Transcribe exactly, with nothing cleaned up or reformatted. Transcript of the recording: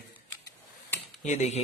ये देखिए।